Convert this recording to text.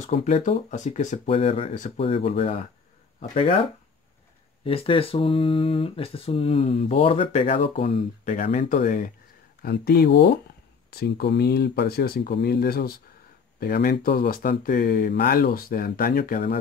Es completo, así que se puede volver a pegar. Este es un borde pegado con pegamento de antiguo, 5000, parecido a 5000, de esos pegamentos bastante malos de antaño que además